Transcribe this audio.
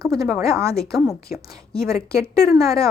புதன் பகவானுடைய ஆதிக்கம் முக்கியம். இவர் கெட்டு இருந்தார்.